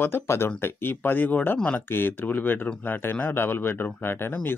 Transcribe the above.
పోతే 10 ఉంటాయి. ఈ 10 కూడా మనకి triple bedroom flat అయినా double bedroom flat అయినా మీకు.